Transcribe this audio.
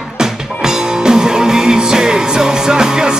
Uwolnijcie, co zakaz.